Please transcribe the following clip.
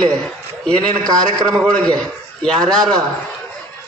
ಏನೇನು ಕಾರ್ಯಕ್ರಮಗಳಿಗೆ ಯಾರ್ಯಾರ.